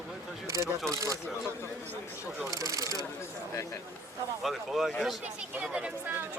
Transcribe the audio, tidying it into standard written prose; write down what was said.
Çok çalışmak lazım. Çok çalışmak lazım. Hadi kolay gelsin. Teşekkür ederim. Sağ olun.